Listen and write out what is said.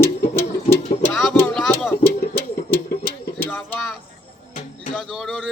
లాభం లాభం. ఇక అవ్వ, ఇక చూడు.